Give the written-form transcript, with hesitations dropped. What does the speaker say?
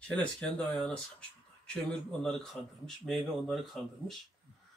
Keles kendi ayağına sıkmış burada. Kömür onları kandırmış, meyve onları kandırmış.